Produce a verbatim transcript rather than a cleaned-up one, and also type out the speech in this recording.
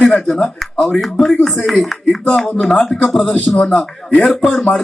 ಜನ ಅವರಿಬ್ಬರಿಗೂ ಸೇರಿ ಇಂತಹ ಒಂದು ನಾಟಕ ಪ್ರದರ್ಶನವನ್ನ ಏರ್ಪಾಡು ಮಾಡಿ.